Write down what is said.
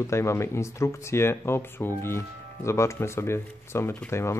Tutaj mamy instrukcję obsługi. Zobaczmy sobie, co my tutaj mamy.